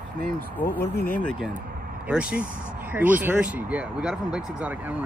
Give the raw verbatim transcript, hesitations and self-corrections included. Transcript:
Name's, what, what did we name it again? It Hershey? Was Hershey. It was Hershey, yeah. We got it from Blake's Exotic Animal.